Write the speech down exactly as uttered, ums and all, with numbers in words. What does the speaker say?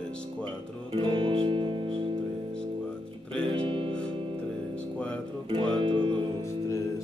Tres, cuatro, dos, dos, tres, cuatro, tres, tres, cuatro, cuatro, dos, tres.